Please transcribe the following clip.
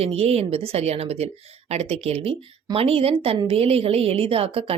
ஏ என்பது சரியான பதில். அடுத்த கேள்வி, மனிதன் தன் வேலைகளை எளிதாக்க.